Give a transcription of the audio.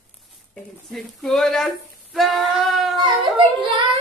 É de coração!